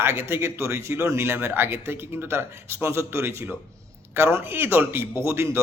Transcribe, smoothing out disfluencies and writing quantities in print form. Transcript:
আগে থেকে তৈরি ছিল, নিলামের আগে থেকে কিন্তু তারা স্পন্সর তৈরি ছিল। কারণ এই দলটি বহুদিন।